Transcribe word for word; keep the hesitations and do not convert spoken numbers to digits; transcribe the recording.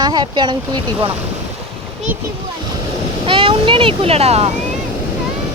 ഹാപ്പിയാണ്. എനിക്ക് വീട്ടിൽ പോണം. ഏ, ഉണ്ണി എണീക്കൂലടാ.